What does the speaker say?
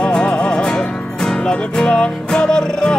La de blanca.